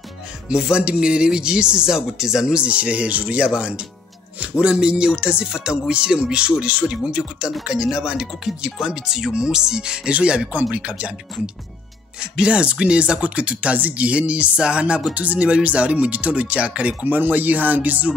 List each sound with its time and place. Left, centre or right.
0.5 s speech: right
17.0 s speech: right